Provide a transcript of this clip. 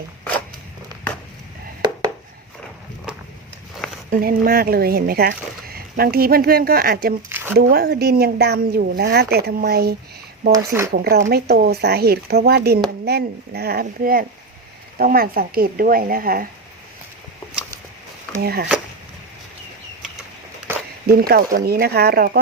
แน่นมากเลยเห็นไหมคะ บางทีเพื่อนๆก็อาจจะดูว่าดินยังดำอยู่นะคะ แต่ทำไมบอนสีของเราไม่โตสาเหตุ เพราะว่าดินมันแน่นนะคะเพื่อนๆต้องหมั่นสังเกตด้วยนะคะ เนี่ยค่ะ ดินเก่าตัวนี้นะคะ เราก็